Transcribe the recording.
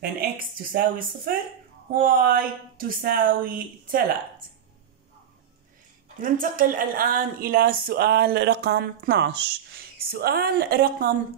إذن x تساوي 0، y تساوي 3. ننتقل الآن إلى سؤال رقم 12. سؤال رقم.